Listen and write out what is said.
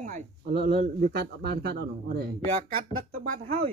ឥឡូវវាកាត់បានកាត់អត់អត់ទេ វាកាត់ដឹកទៅបាត់ហើយ។